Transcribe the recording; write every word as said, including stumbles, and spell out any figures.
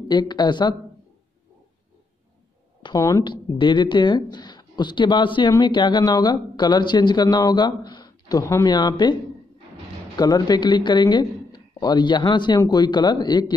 एक ऐसा फॉन्ट दे देते हैं। उसके बाद से हमें क्या करना होगा, कलर चेंज करना होगा। तो हम यहाँ पे कलर पे क्लिक करेंगे और यहाँ से हम कोई कलर एक।